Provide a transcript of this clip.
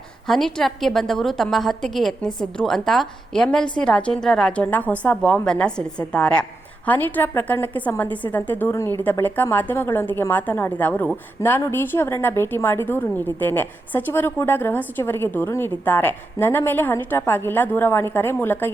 ಹನಿ ಟ್ರ್ಯಾಪ್ಗೆ ಬಂದವರು ತಮ್ಮ ಹತ್ಯೆಗೆ ಯತ್ನಿಸಿದ್ರು ಅಂತ ಎಂಎಲ್ಸಿ ರಾಜೇಂದ್ರ ರಾಜಣ್ಣ ಹೊಸ ಬಾಂಬ್ ಅನ್ನ ಸಿಡಿಸಿದ್ದಾರೆ. ಹನಿ ಟ್ರ್ಯಾಪ್ ಪ್ರಕರಣಕ್ಕೆ ಸಂಬಂಧಿಸಿದಂತೆ ದೂರು ನೀಡಿದ ಬಳಿಕ ಮಾಧ್ಯಮಗಳೊಂದಿಗೆ ಮಾತನಾಡಿದ ಅವರು, ನಾನು ಡಿಜಿ ಅವರನ್ನ ಭೇಟಿ ಮಾಡಿ ದೂರು ನೀಡಿದ್ದೇನೆ. ಸಚಿವರು ಕೂಡ ಗೃಹ ಸಚಿವರಿಗೆ ದೂರು ನೀಡಿದ್ದಾರೆ. ನನ್ನ ಮೇಲೆ ಹನಿ ಟ್ರ್ಯಾಪ್ ಆಗಿಲ್ಲ. ದೂರವಾಣಿ ಕರೆ ಮೂಲಕ.